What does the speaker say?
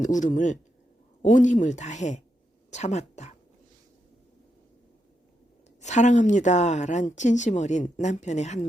울음을 온 힘을 다해 참았다. 사랑합니다 란 진심 어린 남편의.